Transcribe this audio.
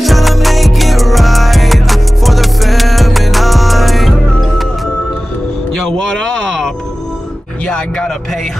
Tryna make it right for the fam and I. Yo, what up? Yeah, I gotta pay.